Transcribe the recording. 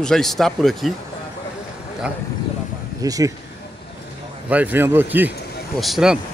Já está por aqui, tá? A gente vai vendo aqui, mostrando.